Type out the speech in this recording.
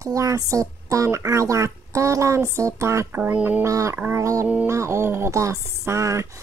Ja sitten ajattelen sitä, kun me olimme yhdessä.